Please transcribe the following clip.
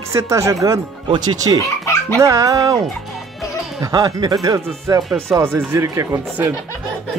Que você tá jogando? Ô, Titi. Não! Ai, meu Deus do céu, pessoal, vocês viram o que aconteceu?